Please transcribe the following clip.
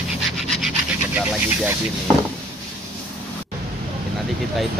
Sebentar lagi jadi nih. Nanti kita.